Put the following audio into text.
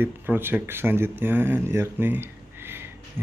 Project selanjutnya yakni.